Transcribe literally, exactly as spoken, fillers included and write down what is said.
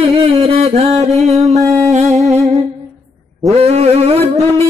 मेरे घर में। वो दुनिया।